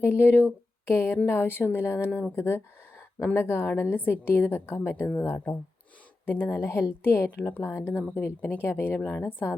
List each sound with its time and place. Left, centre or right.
0.0 s a woman's voice: left